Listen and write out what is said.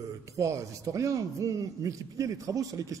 Trois historiens vont multiplier les travaux sur les questions.